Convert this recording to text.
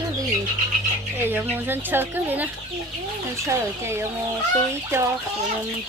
Đi giờ muốn chân chơi cái gì nè, chân chơi thì giờ muốn túi cho.